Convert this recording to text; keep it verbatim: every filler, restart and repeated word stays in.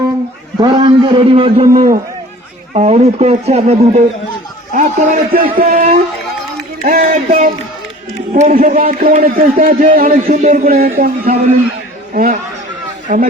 দরাঙ্গে ready হওয়ার জন্য আহ, অনুরোধ করছি আপনার দুটো। আক্রমণের চেষ্টা, একদম পৌরসভা আক্রমণের চেষ্টা আছে, অনেক সুন্দর করে একদম সাবলীল। আহ, আমরা।